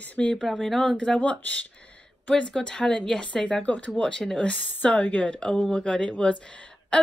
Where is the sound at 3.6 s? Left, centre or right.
Left.